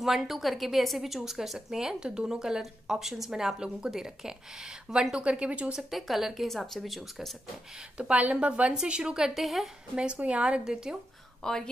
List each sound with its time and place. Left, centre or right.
0.0 s a woman's voice: centre
5.2 s a woman's voice: right
5.7 s speech: centre
8.0 s a woman's voice: right; by 9.7 s centre
9.9 s a woman's voice: right
10.6 s a woman's voice: centre
11.4 s a woman's voice: centre